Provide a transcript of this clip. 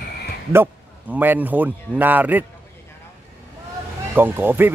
Đốc Menhun Narit. Còn cổ phía.